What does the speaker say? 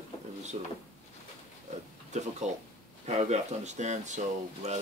It was sort of a difficult paragraph to understand, so rather